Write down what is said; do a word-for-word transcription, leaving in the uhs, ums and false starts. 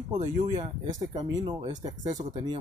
De lluvia, este camino, este acceso que teníamos.